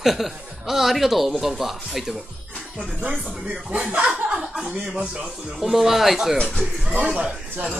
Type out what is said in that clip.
ああ、ありがとう、もかもか、アイテム。待って、ノリさんの目が怖いんだ。てめえマジ後で。こんばんは、アイツン。じゃあ。